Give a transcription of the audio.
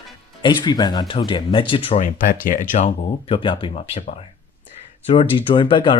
HP Pen ကထုတ်တဲ့ Magic Drawing Pad ရဲ့အကြောင်းကိုပြောပြပေးမှာဖြစ်ပါတယ်ဆိုတော့ဒီ drawing pad က